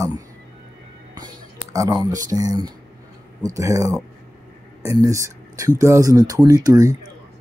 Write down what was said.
I don't understand what the hell in this 2023.